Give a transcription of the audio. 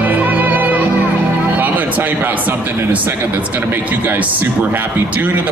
I'm going to tell you about something in a second that's going to make you guys super happy. Dude in the